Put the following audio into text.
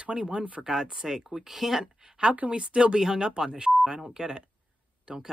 21, for God's sake. We can't, how can we still be hung up on this shit? I don't get it. Don't